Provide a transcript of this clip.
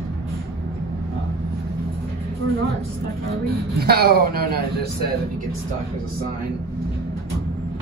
We're not stuck, are we? No, no, no. It just said if you get stuck, there's a sign.